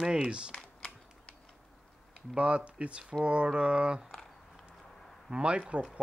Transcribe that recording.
But it's for micro.